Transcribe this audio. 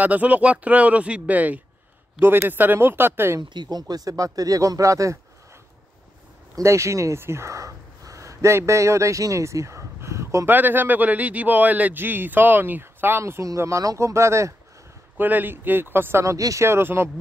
Da solo 4 euro su eBay. Dovete stare molto attenti con queste batterie comprate dai cinesi, da eBay o dai cinesi. Comprate sempre quelle lì tipo LG, Sony, Samsung, ma non comprate quelle lì che costano 10 euro, sono.